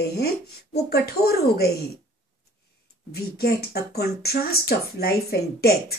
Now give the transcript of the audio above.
हैं, वो कठोर हो गए हैं। We get a contrast of life and death.